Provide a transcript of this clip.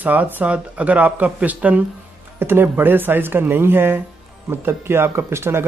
साथ साथ अगर आपका पिस्टन इतने बड़े साइज़ का नहीं है, मतलब कि आपका पिस्टन अगर